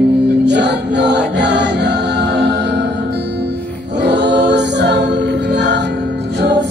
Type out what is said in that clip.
Jot noh da la. Ko samla,